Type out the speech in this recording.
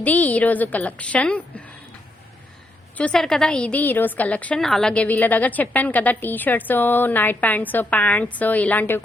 ఇది ఈరోజు కలెక్షన్ చూసారు కదా, ఇది ఈరోజు కలెక్షన్. అలాగే వీళ్ళ దగ్గర చెప్పాను కదా, T shirts, night pants, pants ఇలాంటివి.